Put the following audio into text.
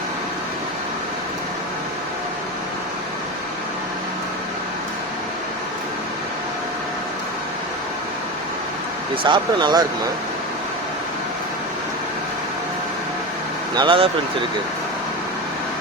இது சாப்பிட்டா நல்லா இருக்குமா? நல்லா தான் ஃப்ரெண்ட்ஸ் இருக்குது.